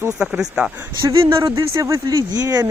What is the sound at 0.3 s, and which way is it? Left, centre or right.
Speech, centre.